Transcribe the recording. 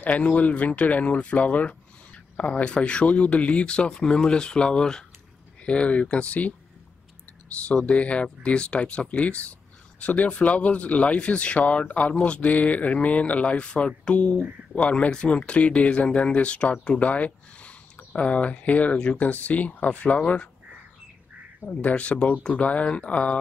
Annual winter annual flower. If I show you the leaves of Mimulus flower, here you can see. So they have these types of leaves. So their flowers life is short, almost they remain alive for 2 or maximum 3 days, and then they start to die. Here as you can see a flower that's about to die, and